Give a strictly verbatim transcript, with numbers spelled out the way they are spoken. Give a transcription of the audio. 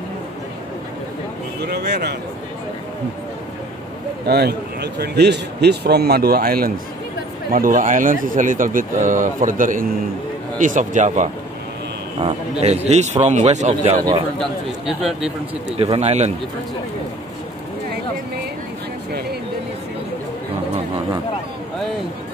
Madura where are? Uh, he's he's from Madura Islands. Madura Islands is a little bit uh, further in east of Java. Uh, eh, he's from west of Java. Different country, different different city. Different island. Different city. Uh, uh, uh, uh. Hey.